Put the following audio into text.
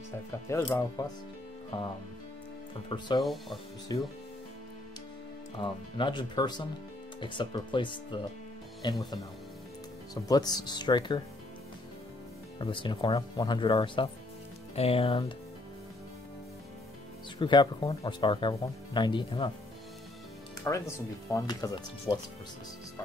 So I've got the other battle quest from Pursue or Pursue. Imagine person, except replace the N with an O. So Blitz Striker, or Blitz Unicorno, 100 RSF, and Screw Capricorn, or Spiral Capricorn, 90 MF. Alright, this will be fun because it's Blitz versus Spiral.